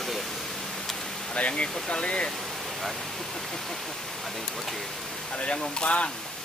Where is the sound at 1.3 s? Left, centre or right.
Left.